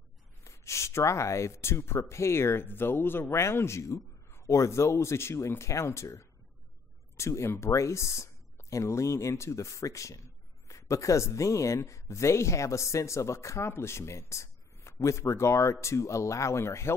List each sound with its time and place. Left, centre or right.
0.4 s speech: left